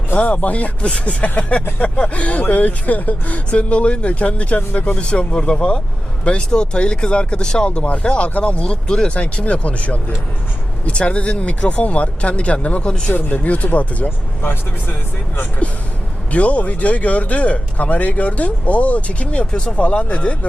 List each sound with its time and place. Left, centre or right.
0.2 s speech: left
8.6 s speech: left
13.1 s speech: left
13.4 s speech: left
14.4 s speech: left
16.3 s speech: left